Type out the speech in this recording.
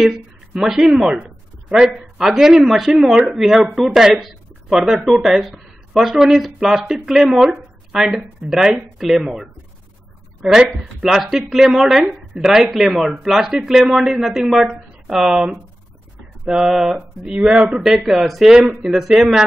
Is machine mold, right? Again in machine mold we have two types, further two types. First one is plastic clay mold and dry clay mold, right? Plastic clay mold and dry clay mold. Plastic clay mold is nothing but you have to take same in the same manner.